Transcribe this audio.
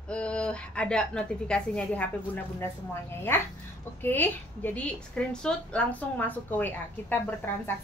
Ada notifikasinya di HP bunda-bunda semuanya ya. Oke, jadi screenshot langsung masuk ke WA. Kita bertransaksi.